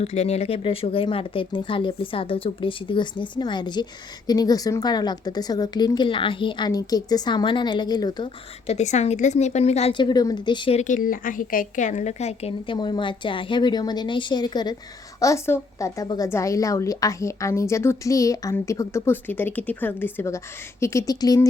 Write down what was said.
धुतली आणि याला काही ब्रश वगैरे मारता येत नाही. खाली आपली साधं चोपडी अशी ती घसणी असते ना बाहेरची, तिने घसून काढावं लागतं. तर सगळं क्लीन केलं आहे आणि केकचं सामान आणायला गेलो होतो, तर ते सांगितलंच नाही, पण मी कालच्या व्हिडिओमध्ये ते शेअर केलेलं आहे, काय काय आणलं काय काय नाही. त्यामुळे मग आजच्या ह्या व्हिडिओमध्ये नाही शेअर करत असो. तर आता बघा जाळी लावली आहे आणि ज्या धुतली आहे आणि ती फक्त पुसली तरी किती फरक दिसते बघा, ही किती क्लीन.